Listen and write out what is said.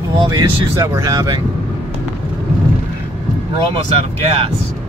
Of all the issues that we're having, we're almost out of gas.